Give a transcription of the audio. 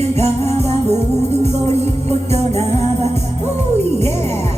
가봐 모든 걸 잊고 떠나봐. Oh yeah.